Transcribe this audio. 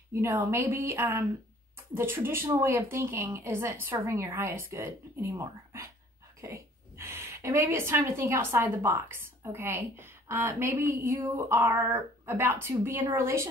You know, maybe the traditional way of thinking isn't serving your highest good anymore. Okay. And maybe it's time to think outside the box. Okay. Maybe you are about to be in a relationship.